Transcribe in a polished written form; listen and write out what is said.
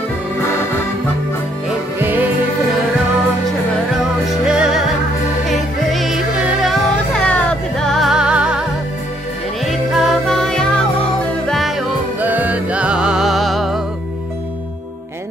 Ik geef een roosje, mijn roosje. Ik geef een roos elke dag. En ik hou van jou tot de wij op de dag. En